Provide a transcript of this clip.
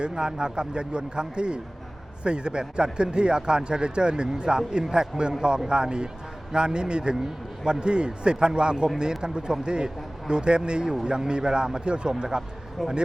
งานมหกรรมยานยนต์ครั้งที่ 41 จัดขึ้นที่อาคาร Challenger 13 Impact เมืองทองธานี งานนี้มีถึงวันที่ 10 ธันวาคมนี้ ท่านผู้ชมที่ดูเทปนี้อยู่ยังมีเวลามาเที่ยวชมนะครับ อันนี้